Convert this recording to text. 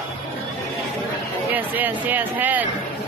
Yes, head.